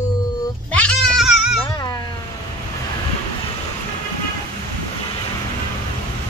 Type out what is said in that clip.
Bye. Bye.